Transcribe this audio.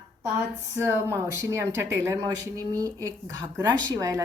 आताच मावशीनी, आमच्या टेलर मावशीनी मी एक घागरा शिवायला.